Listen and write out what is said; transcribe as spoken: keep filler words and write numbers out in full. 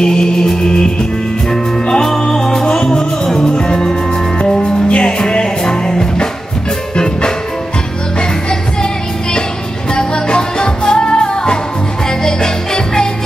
Oh, yeah.